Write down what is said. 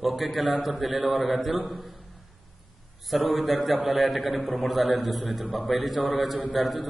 Okay केल्यानंतर दिलेल्या वर्गातील सर्व विद्यार्थी आपल्याला या ठिकाणी प्रमोट झालेले दिसून येतील. पहिलीच्या वर्गाचे विद्यार्थी.